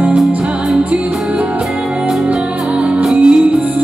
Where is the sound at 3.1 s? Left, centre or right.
Centre.